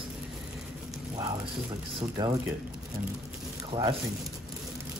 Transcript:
Wow, this is like so delicate and classy.